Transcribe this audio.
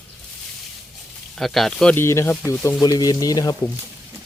อากาศก็ดีนะครับ อยู่ตรงบริเวณนี้นะครับผม